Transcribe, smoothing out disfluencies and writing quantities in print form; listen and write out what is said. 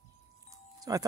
So I thought